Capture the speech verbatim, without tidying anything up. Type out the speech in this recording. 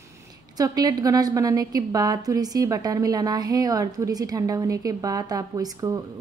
Chocolate ganache बनाने के बाद थोड़ी सी बटर मिलाना है और थोड़ी सी ठंडा होने के बाद आप इसको।